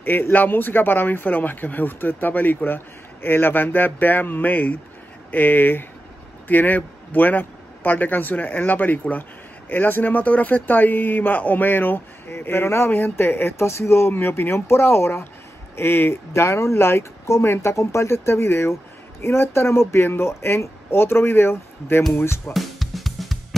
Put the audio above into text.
La música para mí fue lo más que me gustó de esta película. La banda Band-Maid tiene buenas par de canciones en la película. La cinematografía está ahí más o menos. Pero nada, mi gente, esto ha sido mi opinión por ahora. Danos un like, comenta, comparte este video y nos estaremos viendo en otro video de Movie Squad.